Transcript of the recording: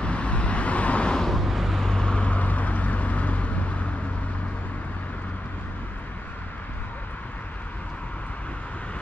(no speech)